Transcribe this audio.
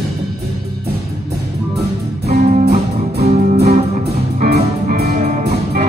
(no speech)